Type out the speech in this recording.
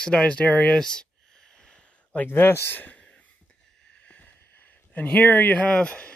Oxidized areas like this. And here you have